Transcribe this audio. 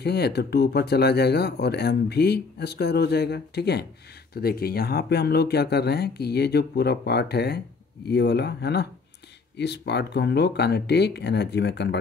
लिखेंगे तो 2 ऊपर चला जाएगा और mv square हो जाएगा, ठीक है। तो देखिए यहाँ पे हम लोग क्या कर रहे हैं कि ये जो पूरा पार्ट है ये वाला है ना, इस पार्ट को हम लोग काइनेटिक एनर्जी में कन्वर्ट।